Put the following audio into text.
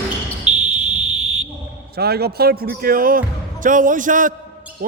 자, 이거 파울 부를게요. 자, one shot.